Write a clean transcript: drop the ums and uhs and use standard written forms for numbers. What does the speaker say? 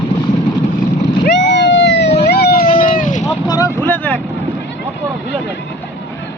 Of করো, ঝুলে দেখ, অফ করো, ঝুলে দেখ।